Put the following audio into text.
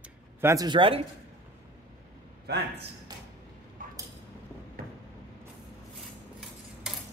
Fencers ready? Fence.